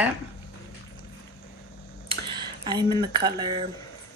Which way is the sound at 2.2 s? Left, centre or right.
Centre.